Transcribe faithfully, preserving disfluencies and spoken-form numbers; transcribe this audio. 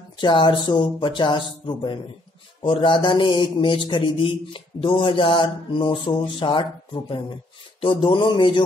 चार सौ पचास रुपये में और राधा ने एक मेज खरीदी दो हजार नौ सौ साठ रुपये में। तो दोनों मेजों।